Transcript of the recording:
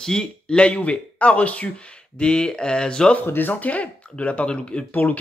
La Juve a reçu des offres, des intérêts de la part pour Luka.